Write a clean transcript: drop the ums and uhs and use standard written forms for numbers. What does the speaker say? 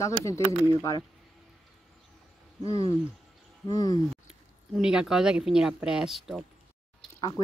Centesimi mi pare. Unica cosa che finirà presto. A.